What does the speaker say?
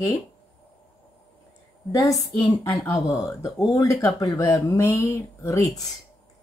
Thus in an hour the old couple were made rich.